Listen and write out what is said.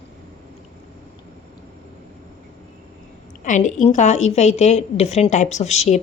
And ఇంకా ఇవైతే different types of shapes.